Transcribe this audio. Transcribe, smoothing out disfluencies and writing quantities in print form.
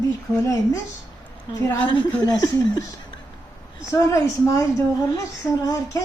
Bir köleymiş. Firavun'un kölesiymiş. Sonra İsmail doğurmuş, sonra herkes.